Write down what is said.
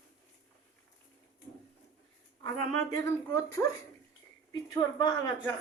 Adama dedim götür, bir torba alacak.